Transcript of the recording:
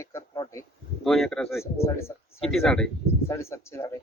Acre plot आहे. 2 एकराचा आहे. साडेसात. किती झाड आहे? 750 झाड आहे.